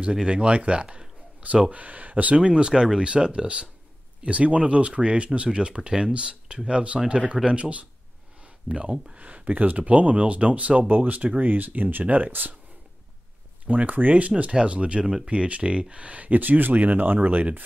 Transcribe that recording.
Anything like that. So, assuming this guy really said this, is he one of those creationists who just pretends to have scientific credentials? No, because diploma mills don't sell bogus degrees in genetics. When a creationist has a legitimate PhD, it's usually in an unrelated